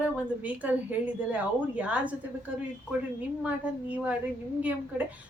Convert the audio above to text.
ಒಂದು ವೀಕಲ್ಲಿ ಹೇಳಿದ್ದಾರೆ, ಅವ್ರು ಯಾರ ಜೊತೆ ಬೇಕಾದ್ರೂ ಇಟ್ಕೊಳ್ಳಿ, ನಿಮ್ಮ ಆಟ ನೀವು ಆಡ್ರಿ, ನಿಮ್ಮ ಗೇಮ್ ಕಡೆ.